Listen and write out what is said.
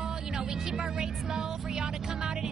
You know, we keep our rates low for y'all to come out and